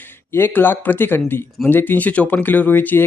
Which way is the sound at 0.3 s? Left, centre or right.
Left.